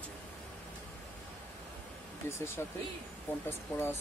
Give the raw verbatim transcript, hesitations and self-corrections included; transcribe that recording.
ড্রেসের সাথে কন্ট্রাস্ট করা আছে।